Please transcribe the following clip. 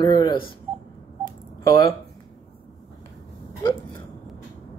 Who it is. Hello?